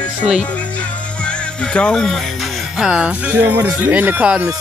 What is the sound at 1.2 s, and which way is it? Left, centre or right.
Music, centre.